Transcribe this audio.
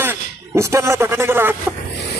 ಇಷ್ಟೆಲ್ಲ ಘಟನೆಗಳಾಗಿ.